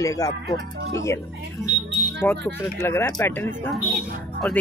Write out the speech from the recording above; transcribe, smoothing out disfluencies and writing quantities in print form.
मिलेगा आपको। ठीक है, बहुत खूबसूरत लग रहा है पैटर्न इसका। और।